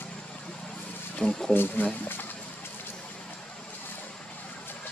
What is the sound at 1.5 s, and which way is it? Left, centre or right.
Speech, left.